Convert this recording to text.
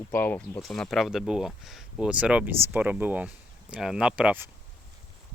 Upałów, bo to naprawdę było co robić, sporo było napraw.